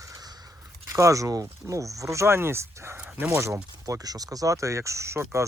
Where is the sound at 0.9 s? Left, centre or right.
Right.